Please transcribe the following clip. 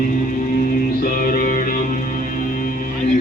शरणं।